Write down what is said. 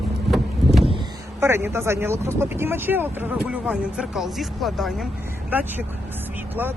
Передні та задні електросклопідіймачі, електрорегулювання дзеркал зі складанням, датчик світла.